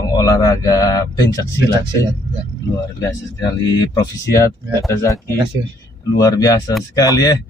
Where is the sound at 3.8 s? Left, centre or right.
Centre.